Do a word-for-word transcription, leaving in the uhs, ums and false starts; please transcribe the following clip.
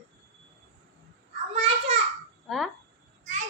हा.